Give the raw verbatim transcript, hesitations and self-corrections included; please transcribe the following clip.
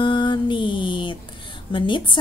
Menit. Menit.